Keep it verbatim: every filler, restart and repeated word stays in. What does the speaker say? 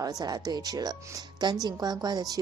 儿子来对峙了，赶紧乖乖的去。